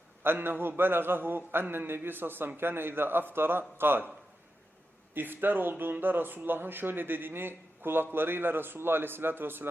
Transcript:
Ennehu belagahu ennen nebi sallallahu aleyhi ve sellem kâne izâ aftara kâl. İftar olduğunda Resulullah'ın şöyle dediğini kulaklarıyla Resulullah aleyhissalatü vesselam.